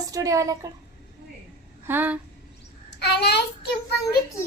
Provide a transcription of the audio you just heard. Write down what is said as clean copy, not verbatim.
स्टुडिओवाल्याकडं. हा. आणि आईस्क्रीम पण घेतली.